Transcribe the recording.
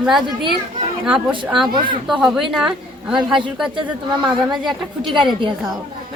আমরা যদি আপোষ তো হবেই না। আমার ভাসুর কাছে যে তোমার মাঝামাঝি একটা খুঁটি গাড়ি দিয়ে যাও।